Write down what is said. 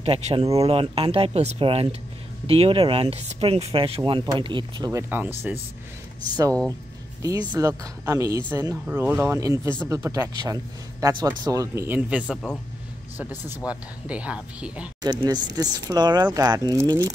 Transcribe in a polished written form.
Protection Roll-On Antiperspirant Deodorant Spring Fresh 1.8 fluid ounces. So these look amazing. Roll-on invisible protection. That's what sold me, invisible. So this is what they have here. Goodness, this floral garden mini.